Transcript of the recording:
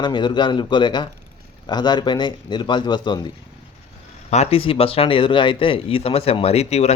ఎదురుగా నిలుపుకోలేక రహదారిపైనే నిలపాల్సి వస్తోంది. RTC bus stand ఎదురుగా అయితే ఈ సమస్య మరీ తీవ్రంగా.